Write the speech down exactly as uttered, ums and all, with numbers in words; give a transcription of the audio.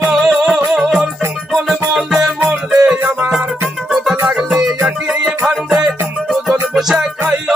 মনে বলে মন রে আমার, কোথা লাগলে একই ভান্ডে দুজন বসে খাইও।